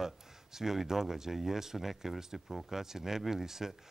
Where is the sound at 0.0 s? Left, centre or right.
Centre.